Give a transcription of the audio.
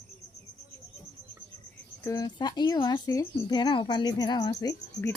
তো ইও আছে, ভেড়াও পারলে ভেড়াও আছে।